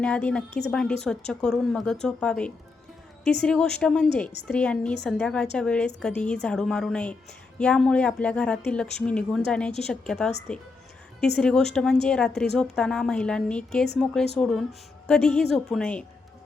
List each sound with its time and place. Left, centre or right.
0.0 s speech: centre
11.3 s speech: centre